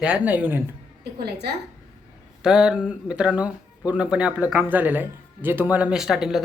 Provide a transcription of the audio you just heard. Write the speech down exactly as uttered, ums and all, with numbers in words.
ते आहेत ना युनियन. ते खोलायचं. तर मित्रांनो, पूर्णपणे आपलं काम झालेलं आहे, जे तुम्हाला मी स्टार्टिंगला.